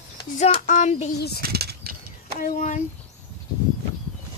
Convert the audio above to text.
Zombies. I won.